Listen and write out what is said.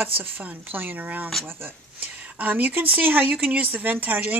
Lots of fun playing around with it. You can see how you can use the Vintaj